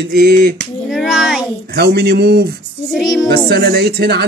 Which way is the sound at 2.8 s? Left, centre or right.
Centre.